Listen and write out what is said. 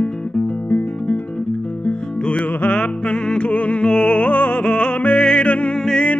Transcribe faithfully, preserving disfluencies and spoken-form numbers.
Do you happen to know of a maiden in